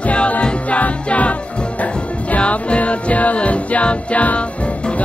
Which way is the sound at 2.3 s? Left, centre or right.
Left.